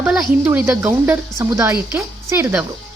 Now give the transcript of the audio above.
ಪ್ರಬಲ ಹಿಂದುಳಿದ ಗೌಂಡರ್ ಸಮುದಾಯಕ್ಕೆ ಸೇರಿದವರು.